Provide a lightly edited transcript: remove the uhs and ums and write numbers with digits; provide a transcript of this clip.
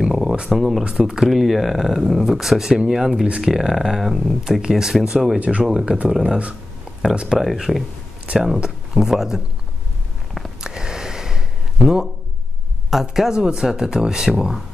В основном растут крылья, только совсем не ангельские, а такие свинцовые, тяжелые, которые нас расправишь и тянут в ад. Но отказываться от этого всего.